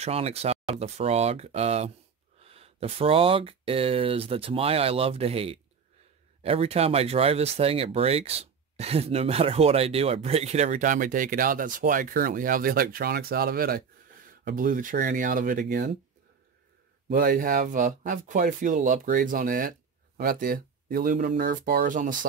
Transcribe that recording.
Electronics out of the Frog. The Frog is the Tamiya I love to hate. Every time I drive this thing, it breaks. No matter what I do, I break it every time I take it out. That's why I currently have the electronics out of it. I blew the tranny out of it again. But I have quite a few little upgrades on it. I got the aluminum Nerf bars on the